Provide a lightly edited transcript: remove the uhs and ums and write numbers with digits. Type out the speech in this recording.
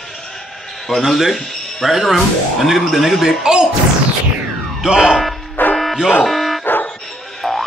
Oh, another day. Right at the rim. That nigga big. Oh! Dog. Yo.